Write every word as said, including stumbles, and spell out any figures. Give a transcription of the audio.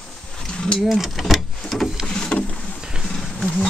Yeah.